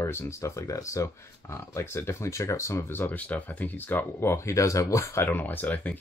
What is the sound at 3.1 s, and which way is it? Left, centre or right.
Speech, left.